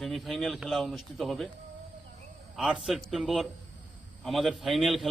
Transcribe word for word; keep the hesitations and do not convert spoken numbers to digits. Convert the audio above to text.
Semifinal খেলা অনুষ্ঠিত হবে। আট সেপ্টেম্বর আমাদের ফাইনাল খেলা।